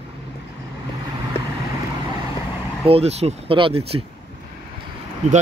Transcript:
Ovde su radnici i dalje.